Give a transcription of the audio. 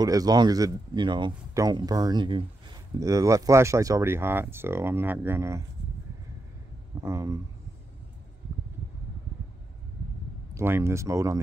As long as it, you know, don't burn you. The flashlight's already hot, so I'm not gonna blame this mode on the